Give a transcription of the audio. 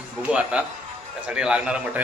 बघू आता त्यासाठी लागणारं मटेरियल.